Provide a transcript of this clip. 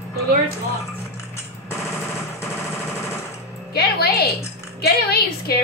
The door is locked. Get away! Get away, you scare